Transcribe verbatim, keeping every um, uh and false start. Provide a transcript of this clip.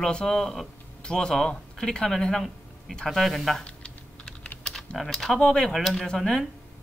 눌러서 두어서 클릭하면 해당 닫아야 된다. 그 다음에 팝업에 관련돼서는.